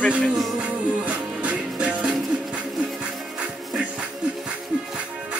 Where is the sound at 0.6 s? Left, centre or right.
Right.